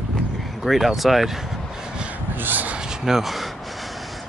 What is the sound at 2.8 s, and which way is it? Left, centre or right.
Gasp, centre.